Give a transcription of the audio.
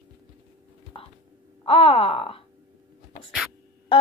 A.